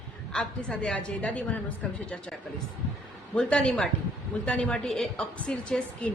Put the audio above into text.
આપની સાથે આજે દાદીમાના નુસ્ખા વિશે ચર્ચા કરીશ. મુલતાની માટી. મુલતાની માટી એ અક્સીર છે સ્કિન.